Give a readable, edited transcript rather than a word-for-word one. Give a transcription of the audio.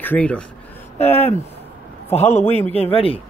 Creative. For Halloween, we're getting ready.